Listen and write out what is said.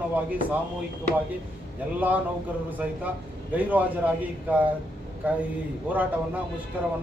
ಸಾಮೂಹಿಕವಾಗಿ ಎಲ್ಲ ನೌಕರರು ಸಹಿತ ಗೈರು ಹಾಜರಾಗಿ ಈ ಹೋರಾಟವನ್ನು, ಮುಷ್ಕರವನ್ನು.